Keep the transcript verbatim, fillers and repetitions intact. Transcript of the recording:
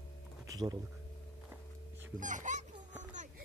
otuz Aralık iki bin on altı.